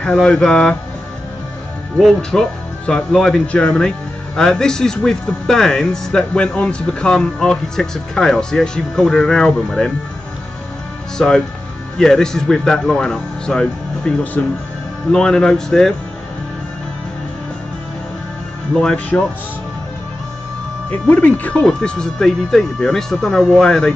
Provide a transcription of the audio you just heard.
Hello there, Waltrop, so live in Germany. This is with the bands that went on to become Architects of Chaos. He actually recorded an album with them. So, yeah, this is with that lineup. So, I think you've got some liner notes there. Live shots. It would have been cool if this was a DVD, to be honest. I don't know why they